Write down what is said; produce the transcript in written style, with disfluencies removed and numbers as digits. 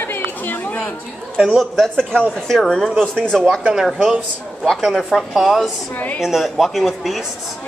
And look, that's the Chalicothere. Remember those things that walk down their hooves, walk down their front paws in the Walking with Beasts?